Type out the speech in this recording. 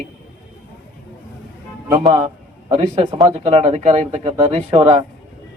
ನಮ್ಮ ಹರೀಶ್, ಸಮಾಜ ಕಲ್ಯಾಣ ಅಧಿಕಾರಿ ಇರ್ತಕ್ಕಂಥ ಹರೀಶ್ ಅವರ.